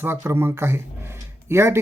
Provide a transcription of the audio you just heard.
क्रमांक आहे. या.